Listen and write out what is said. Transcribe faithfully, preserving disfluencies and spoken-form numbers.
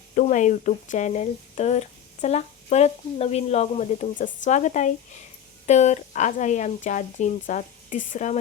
To my YouTube channel. तर चला, परत नवीन व्लॉगमध्ये तुमचं स्वागत आहे. तर आज आहे आमच्या आजींचा तिसरा.